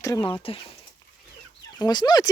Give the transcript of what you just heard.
Тримати. Ось, ну, ці.